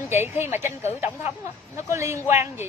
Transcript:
Chị khi mà tranh cử tổng thống đó, nó có liên quan gì?